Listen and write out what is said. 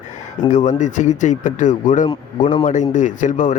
இங்கு வந்து சிகிச்சை பெற்று குணமடைந்து செல்பவர்கள்.